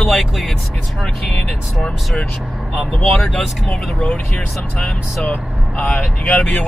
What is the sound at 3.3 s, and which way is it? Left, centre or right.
Speech, centre.